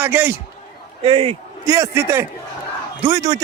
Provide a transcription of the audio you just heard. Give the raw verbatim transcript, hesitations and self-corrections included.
আগেই এই টিএসসিতে দুই দুইটি।